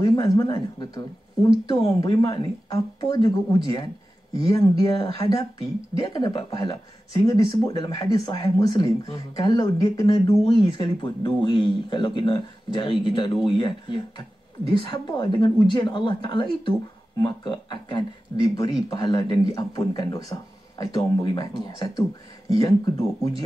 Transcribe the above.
Beriman sebenarnya. Betul. Untuk orang beriman ni, apa juga ujian yang dia hadapi, dia akan dapat pahala. Sehingga disebut dalam hadis sahih Muslim, kalau dia kena duri sekalipun, duri, kalau kena jari kita duri kan, dia sabar dengan ujian Allah Ta'ala itu, maka akan diberi pahala dan diampunkan dosa. Itu orang beriman. Satu. Yang kedua, ujian.